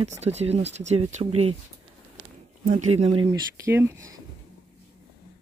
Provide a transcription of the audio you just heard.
199 рублей на длинном ремешке.